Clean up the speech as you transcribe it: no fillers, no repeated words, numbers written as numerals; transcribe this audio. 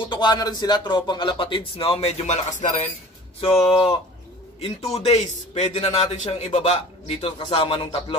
Tutuka na rin sila, tropang kalapatids, no? Medyo malakas na rin. So, in 2 days, pwede na natin siyang ibaba dito kasama nung tatlo.